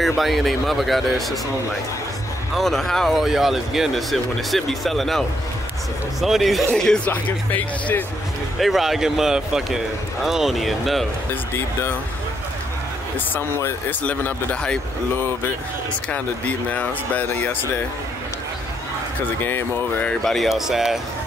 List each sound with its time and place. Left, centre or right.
0.0 s speech: centre
2.5 s speech: centre
6.2 s speech: centre
7.1 s speech: left
8.5 s speech: centre
13.8 s speech: centre
16.1 s speech: centre
19.4 s speech: left
20.2 s speech: centre